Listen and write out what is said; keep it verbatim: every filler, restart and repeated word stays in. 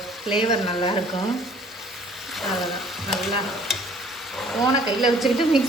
Flavour நல்லாயிருக்கும். அவ்வளோதான். நல்லா ஃபோனை கையில் வச்சுக்கிட்டு மிக்ஸ்.